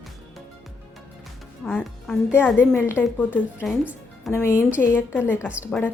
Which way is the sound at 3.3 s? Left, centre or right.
Centre.